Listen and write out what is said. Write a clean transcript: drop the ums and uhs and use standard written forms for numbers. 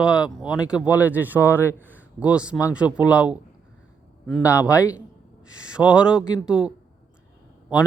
অনেকে বলে যে শহরে গোস মাংস পোলাও, না ভাই, শহরেও কিন্তু।